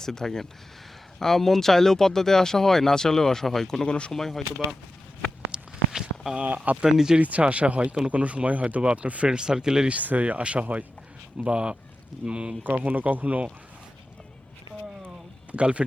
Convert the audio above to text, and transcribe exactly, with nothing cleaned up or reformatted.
থাকেন। মন চাইলেও পদ্মাতে আসা হয়, না চাইলেও আসা হয়। কোনো কোনো সময় হয়তো বা আপনার নিজের ইচ্ছা আসা হয়, কোনো কোনো সময় হয়তো বা আপনার ফ্রেন্ড সার্কেলের ইচ্ছায় আসা হয়, বা কখনো কখনো গার্লফ্রেন্ড।